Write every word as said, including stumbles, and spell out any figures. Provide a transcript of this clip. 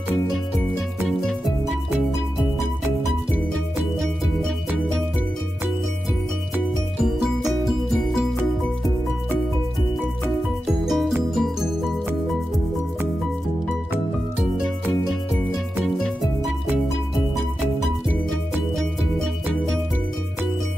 (no speech)